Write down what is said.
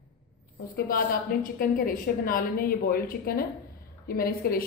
उसके बाद आपने चिकन के रेशे बना लेने। ये बॉइल्ड चिकन है, ये मैंने इसके रेशे।